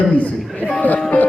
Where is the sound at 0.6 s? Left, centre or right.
Right.